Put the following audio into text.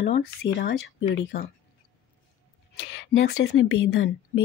और सिराज पीढ़ी का। नेक्स्ट है इसमें बेधन।